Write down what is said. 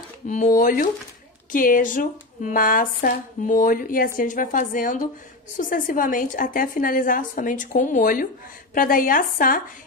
Molho, queijo, massa, molho, e assim a gente vai fazendo sucessivamente até finalizar somente com o molho, pra daí assar.